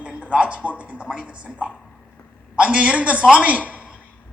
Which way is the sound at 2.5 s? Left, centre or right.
Right.